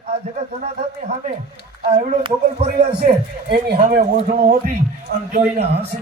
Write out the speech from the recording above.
આ જગત જનાર્દનની સામે આ એવડો જોગલ પરિવાર છે, એની સામે ઓઢણું ઓઢી અને જોઈને હસી.